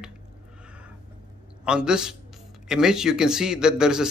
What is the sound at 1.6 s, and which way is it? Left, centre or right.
A man's voice, centre.